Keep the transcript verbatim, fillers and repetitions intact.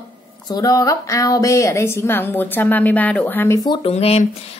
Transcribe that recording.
Số đo góc a o bê ở đây chính bằng một trăm ba mươi ba độ hai mươi phút đúng không em?